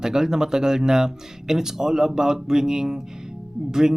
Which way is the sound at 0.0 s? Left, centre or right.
Centre.